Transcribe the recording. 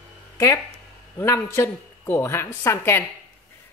Kép 5 chân của hãng Sanken.